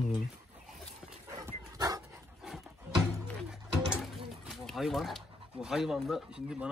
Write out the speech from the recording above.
Bu hayvan da şimdi bana.